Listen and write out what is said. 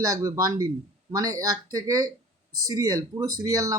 লাগবে, বান্ডিল মানে এক থেকে সিরিয়াল, পুরো সিরিয়াল।